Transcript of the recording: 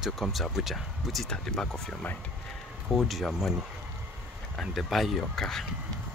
To come to Abuja, put it at the back of your mind. Hold your money and buy your car.